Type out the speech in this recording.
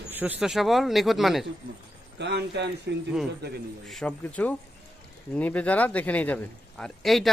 সুস্থ সবল, নিখুঁত মানের। কান টান শিং টিং সব দেখে নিয়ে যাবে। সব কিছু নিবে যারা, দেখে নিয়ে যাবে। আর এইটা।